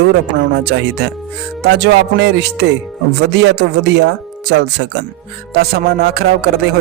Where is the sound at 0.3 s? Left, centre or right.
Right.